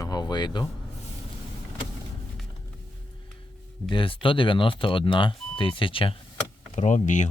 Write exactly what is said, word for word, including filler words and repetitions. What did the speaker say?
Виду. Де сто дев'яносто одна тисяча пробігу.